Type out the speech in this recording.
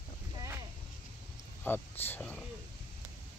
হ্যাঁ। আচ্ছা।